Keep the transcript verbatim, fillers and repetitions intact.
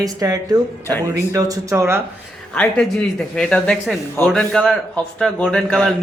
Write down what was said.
Tyre tube এবং রিংটা হচ্ছে চওড়া। আরেকটা জিনিস দেখেন, এটা দেখছেন গোল্ডেন কালার হবসটা, গোল্ডেন কালার।